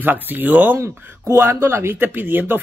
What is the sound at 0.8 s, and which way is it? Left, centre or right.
Speech, right.